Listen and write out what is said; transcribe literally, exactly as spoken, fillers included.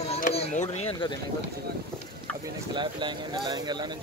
अभी मूड नहीं है इनका देने का किसी को। अभी इन्हें खिलाए पिलाएंगे, नहलाएंगे, अल्लाह ने।